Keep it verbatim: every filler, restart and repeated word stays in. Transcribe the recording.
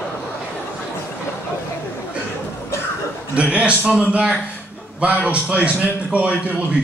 De rest van de dag waren ons steeds net een kooie televisie.